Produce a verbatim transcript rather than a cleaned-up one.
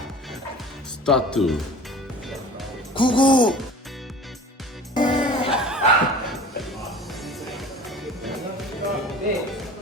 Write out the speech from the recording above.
스타트. 구구.